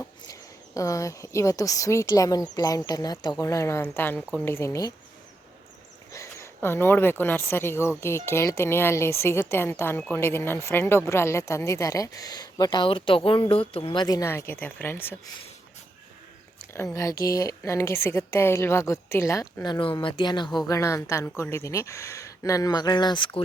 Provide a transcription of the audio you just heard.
ಇವತ್ತು sweet lemon ಪ್ಲ್ಯಾಂಟನ್ನು ತೊಗೊಳೋಣ ಅಂತ ಅಂದ್ಕೊಂಡಿದ್ದೀನಿ. ನೋಡಬೇಕು, ನರ್ಸರಿಗೆ ಹೋಗಿ ಕೇಳ್ತೀನಿ, ಅಲ್ಲಿ ಸಿಗುತ್ತೆ ಅಂತ ಅಂದ್ಕೊಂಡಿದ್ದೀನಿ. ನನ್ನ ಫ್ರೆಂಡ್ ಒಬ್ಬರು ಅಲ್ಲೇ ತಂದಿದ್ದಾರೆ, ಬಟ್ ಅವ್ರು ತೊಗೊಂಡು ತುಂಬ ದಿನ ಆಗಿದೆ ಫ್ರೆಂಡ್ಸ್. ಹಂಗಾಗಿ ನನಗೆ ಸಿಗುತ್ತೆ ಇಲ್ವಾ ಗೊತ್ತಿಲ್ಲ. ನಾನು ಮಧ್ಯಾಹ್ನ ಹೋಗೋಣ ಅಂತ ಅಂದ್ಕೊಂಡಿದ್ದೀನಿ. ನನ್ನ ಮಗಳನ್ನ ಸ್ಕೂಲ್.